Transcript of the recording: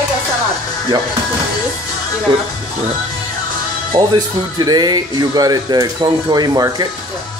Salad. Yep. You know. Yeah. All this food today, you got at the Khlong Toei Market. Yeah.